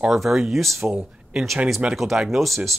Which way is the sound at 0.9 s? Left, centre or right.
Centre.